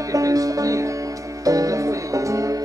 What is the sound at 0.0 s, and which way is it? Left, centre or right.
Music, right.